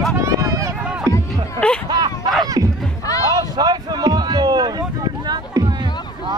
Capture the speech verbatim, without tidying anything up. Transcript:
Oh, Scheiße, Magnus!